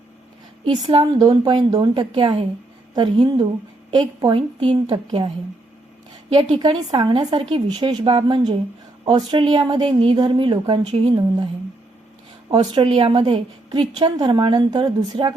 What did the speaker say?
इस्लाम 2.2% आहे, तर हिंदू 1.3% आहे. या ठिकाणी सांगण्यासारखी विशेष बाब म्हणजे ऑस्ट्रेलियामध्ये निधर्मी लोकांचीही नोंद आहे. ऑस्ट्रेलियामध्ये ख्रिश्चन धर्मानंतर दुसऱ्या.